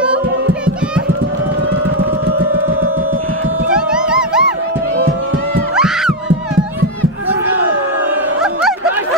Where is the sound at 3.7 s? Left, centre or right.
Centre.